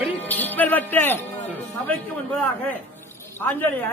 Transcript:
இப்பேற்பட்ட சபைக்கு முன்பதாக பாஞ்சாலியை.